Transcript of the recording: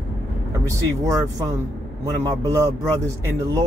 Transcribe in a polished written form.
I received word from one of my beloved brothers in the Lord.